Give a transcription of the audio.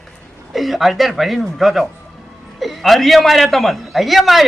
હળદર ભરીને ઊંઘો તો. અરિયે માર્યા તમને? અહીંયા માર્યો.